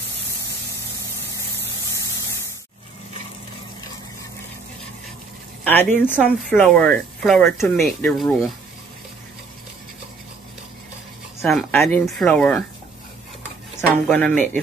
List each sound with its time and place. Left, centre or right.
5.6 s a sound: centre
5.9 s speech: centre
11.4 s speech: centre
14.0 s speech: centre
14.3 s speech: right